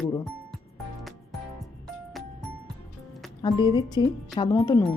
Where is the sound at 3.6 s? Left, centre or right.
Centre.